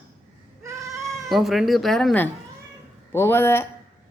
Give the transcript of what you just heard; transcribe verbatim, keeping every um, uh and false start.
உன் ஃப்ரெண்டுக்கு பேர் என்ன? போவாத.